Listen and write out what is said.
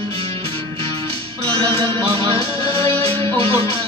ប្រលឹងបងអើយអូន។